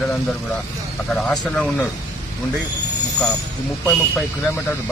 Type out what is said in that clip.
పిల్లలందరూ కూడా అక్కడ హాస్టల్లో ఉన్నారు. ఉండి ఒక 30 కిలోమీటర్లు.